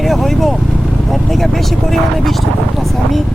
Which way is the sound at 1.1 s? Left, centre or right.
Centre.